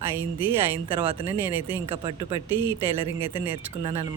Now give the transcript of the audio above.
అయింది. అయిన తర్వాతనే నేనైతే ఇంకా పట్టుపట్టి టైలరింగ్ అయితే నేర్చుకున్నాను.